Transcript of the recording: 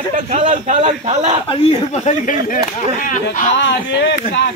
उठाला उठाला उठाला। अरे ये बदल गई है। देखा रे का।